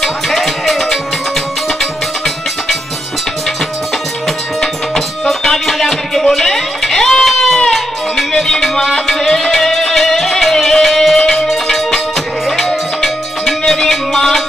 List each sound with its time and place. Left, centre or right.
0.0 s music: centre
4.6 s music: centre
12.4 s music: centre